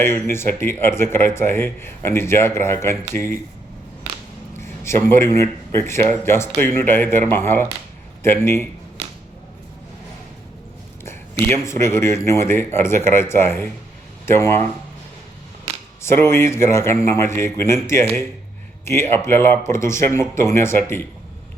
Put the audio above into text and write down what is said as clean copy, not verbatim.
योजनेसाठी अर्ज करायचा आहे आणि ज्या ग्राहकांची 100 युनिटपेक्षा जास्त युनिट आहे दरमहा, त्यांनी PM Surya Ghar योजनेमध्ये अर्ज करायचा आहे. तेव्हा सर्व वीज ग्राहकांना माझी एक विनंती आहे की आपल्याला प्रदूषणमुक्त होण्यासाठी.